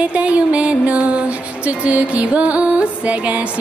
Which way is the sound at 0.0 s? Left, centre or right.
Right.